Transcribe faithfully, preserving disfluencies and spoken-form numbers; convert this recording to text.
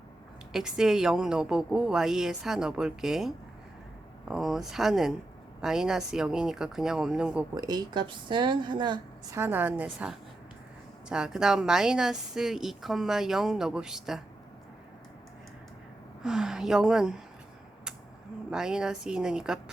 x에 영 넣어보고 y에 사 넣어볼게. 어, 사는 마이너스 영이니까 그냥 없는 거고 a 값은 하나, 사 나왔네, 사. 자, 그 다음 마이너스 이, 영 넣어봅시다. 영은 마이너스 이니까.